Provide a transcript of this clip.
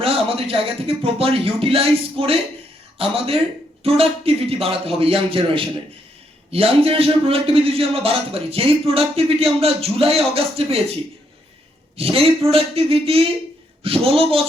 আমাদের জায়গা থেকে প্রপার ইউটিলাইজ করে আমাদের প্রোডাক্টিভিটি বাড়াতে হবে ইয়াং জেনারেশনের। ইয়াং জেনারেশনের প্রোডাক্টিভিটি যদি আমরা বাড়াতে পারি, যেই প্রোডাক্টিভিটি আমরা জুলাই অগাস্টে পেয়েছি, সেই প্রোডাক্টিভিটি 16 বছর।